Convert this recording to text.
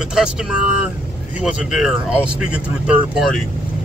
The customer, he wasn't there. I was speaking through third party.